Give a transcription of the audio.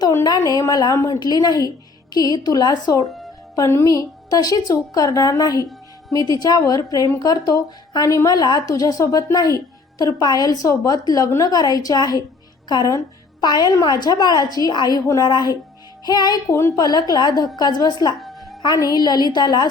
तोंडाने मला म्हटली नाही की तुला सोड, पण मी तशी चूक करणार नाही. मी तिच्यावर प्रेम करतो आणि मला तुझ्यासोबत नाही तर पायलसोबत लग्न करायचे आहे, कारण पायल माझ्या बाळाची आई होणार आहे. हे ऐकून पलकला धक्काच बसला आणि ललिताला.